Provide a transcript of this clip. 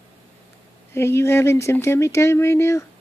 Are you having some tummy time right now?